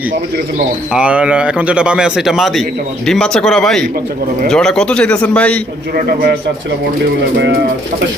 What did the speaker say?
বামে যেটা হচ্ছে নর। আর এখন যেটা বামে আছে এটা মাদি। ডিম বাচ্চা করা ভাই? বাচ্চা করা ভাইয়া। জোড়াটা কত চাইতেছেন ভাই? জোড়াটা ভাইয়া চাচ্ছিলাম অনলি ভাইয়া 2700।